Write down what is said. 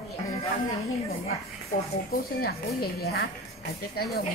生意興隆啊，步步高升啊，好爺爺嚇，啊最緊要。